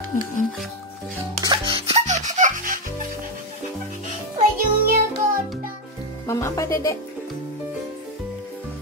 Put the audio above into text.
Bajunya kotor. Mama apa, Dedek?